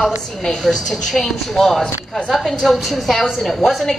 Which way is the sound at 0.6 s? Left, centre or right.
Centre.